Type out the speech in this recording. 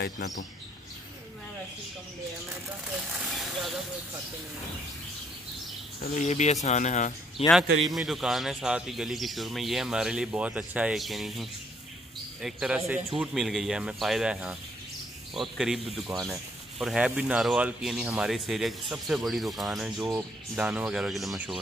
इतना तो। मैं वैसे ही कम लिया, मैंने कहा ज़्यादा कोई खाते नहीं। चलो ये भी आसान है। हाँ, यहाँ करीब में दुकान है, साथ ही गली के शुरू में। ये हमारे लिए बहुत अच्छा है कि नहीं, एक तरह से छूट मिल गई है हमें, फ़ायदा है। हाँ, बहुत करीब दुकान है और है भी नारोवाल की, यानी हमारे इस एरिया की सबसे बड़ी दुकान है जो दानों वगैरह के लिए मशहूर।